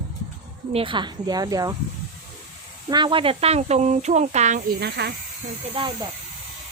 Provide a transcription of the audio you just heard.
นี่ค่ะ เดี๋ยว น่าว่าจะตั้งตรงช่วงกลางอีกนะคะ มันจะได้แบบ